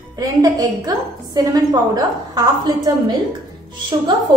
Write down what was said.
2 egg, cinnamon powder, half litre milk, sugar.